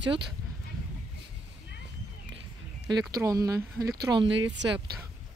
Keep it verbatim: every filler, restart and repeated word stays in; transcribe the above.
Идет электронный, электронный рецепт.